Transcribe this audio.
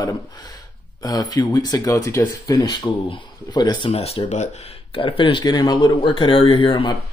A few weeks ago to just finish school for this semester, but got to finish getting my little workout area here on my